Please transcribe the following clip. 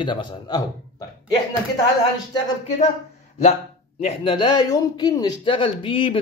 كده مثلا اهو. طيب إحنا كده هل هنشتغل كده؟ لا، إحنا لا يمكن نشتغل بيه.